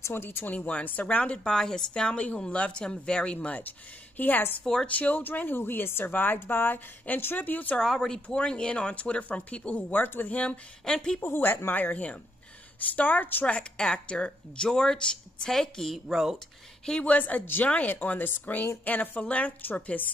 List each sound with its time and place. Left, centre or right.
0.0 s speech: left
0.6 s a woman's voice: left
4.2 s speech: left
4.8 s speech: left
7.7 s speech: centre; by 10.4 s left
10.9 s a woman's voice: centre
11.1 s speech: left
13.5 s a woman's voice: centre
15.9 s speech: centre
16.8 s a woman's voice: centre
17.1 s speech: left